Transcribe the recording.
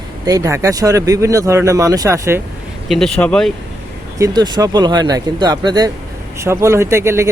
তো এই ঢাকা শহরে বিভিন্ন ধরনের মানুষ আসে, কিন্তু সবাই কিন্তু সফল হয় না। কিন্তু আপনাদের সফল হইতে গেলে।